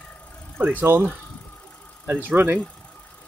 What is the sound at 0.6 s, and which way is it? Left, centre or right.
Speech, right.